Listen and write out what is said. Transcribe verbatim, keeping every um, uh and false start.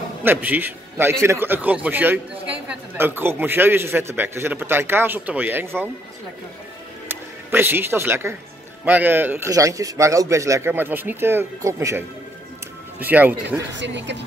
Nee, precies. Nou, ik vind een, een croque monsieur. Het is geen vette bek. Een croque monsieur is een vette bek. Er zit een partij kaas op, daar word je eng van. Dat is lekker. Precies, dat is lekker. Maar uh, croissantjes waren ook best lekker, maar het was niet uh, croque monsieur. Dus die houden we te goed. Ik heb